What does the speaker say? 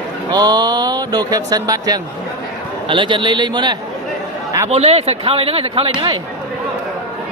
អូដូ caption បាត់ចឹងឥឡូវចិនលីលីមុនណាអាបូលេសាច់ខោអីហ្នឹងហើយសាច់ខោអីហ្នឹងហើយ។